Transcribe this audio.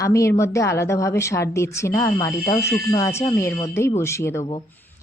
আমি এর মধ্যে আলাদাভাবে সার দিচ্ছি না, আর মাটিটাও শুকনো আছে, আমি এর মধ্যেই বসিয়ে দেবো।